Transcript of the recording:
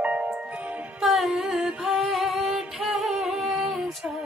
पल भर ठहर जा।